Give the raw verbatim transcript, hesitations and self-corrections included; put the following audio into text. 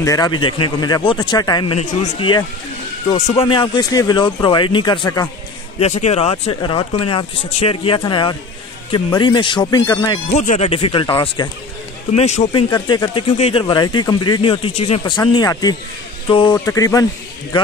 अंधेरा भी देखने को मिला। बहुत अच्छा टाइम मैंने चूज़ किया है। तो सुबह मैं आपको इसलिए व्लॉग प्रोवाइड नहीं कर सका, जैसे कि रात से रात को मैंने आपके साथ शेयर किया था ना यार कि मरी में शॉपिंग करना एक बहुत ज़्यादा डिफ़िकल्ट टास्क है। तो मैं शॉपिंग करते करते, क्योंकि इधर वैरायटी कंप्लीट नहीं होती, चीज़ें पसंद नहीं आती, तो तकरीबन।